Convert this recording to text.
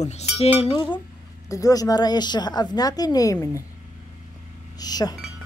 Sê nû bûn di doj me re ê şih ev nake neyê min in. Şih.